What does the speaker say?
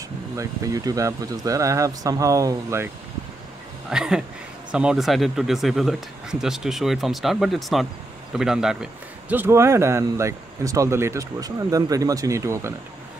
Like the YouTube app which is there, I have somehow I somehow decided to disable it just to show it from start, but it's not to be done that way. Just go ahead and like install the latest version, and then pretty much you need to open it.